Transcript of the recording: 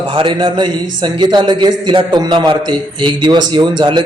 भार येणार नाही. संगीता लगेच तिला टोमणा मारते. एक दिवस येऊन झालं.